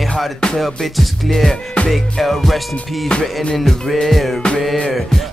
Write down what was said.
Hard to tell, bitch, it's clear. Big L, rest in peace, written in the rear, rear.